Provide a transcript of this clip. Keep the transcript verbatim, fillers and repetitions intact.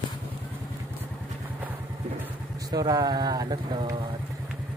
Pastora Lotlot.